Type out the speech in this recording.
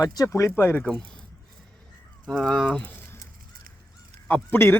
பச்சை புளிப்பாக இருக்கும். அப்படி.